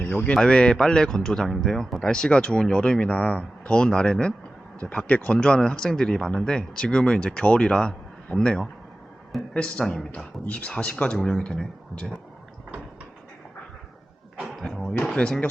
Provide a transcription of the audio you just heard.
여기 야외 빨래 건조장인데요. 날씨가 좋은 여름이나 더운 날에는 이제 밖에 건조하는 학생들이 많은데 지금은 이제 겨울이라 없네요. 헬스장입니다. 24시까지 운영이 되네 이제. 네, 이렇게 생겼.